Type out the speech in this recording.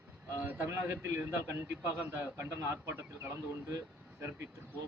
தமிழகத்தில் இருந்தால் கண்டிப்பாக அந்த கண்டன ஆர்ப்பாட்டத்தில் கலந்து கொண்டு சிறப்பித்திருப்போம்.